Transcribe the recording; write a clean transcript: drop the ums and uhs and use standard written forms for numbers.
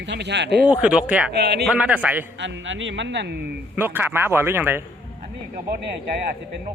ธรรมชาติ โอ้คือดกแท้ เอออันนี้ มันมาแต่ใส อันนี้มันนั่น นกขาบม้าบ่หรือยังไง อันนี้ก็บ่แน่ใจอาจจะเป็นนก